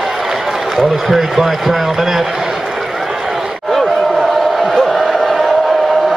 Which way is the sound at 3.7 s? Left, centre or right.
Centre.